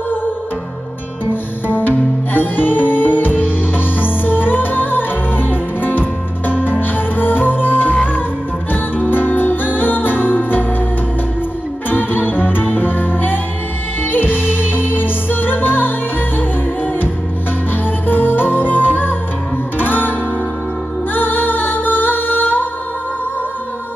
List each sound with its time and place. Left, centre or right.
1.3 s music: left
11.9 s music: left
19.8 s guitar: left
21.1 s music: left